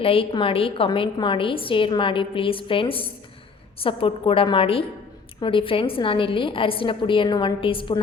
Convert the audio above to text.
Like ಮಾಡಿ, comment ಮಾಡಿ, share ಮಾಡಿ. Please friends, support ಕೂಡ ಮಾಡಿ. ನೋಡಿ ಫ್ರೆಂಡ್ಸ್, ನಾನಿಲ್ಲಿ ಅರಿಶಿನ ಪುಡಿಯನ್ನು 1 ಟೀ ಸ್ಪೂನ್.